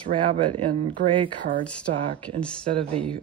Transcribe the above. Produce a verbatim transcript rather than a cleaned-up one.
Rabbit in gray cardstock instead of the